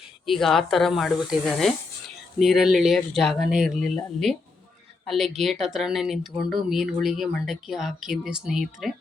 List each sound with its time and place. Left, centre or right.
0.3 s speech: centre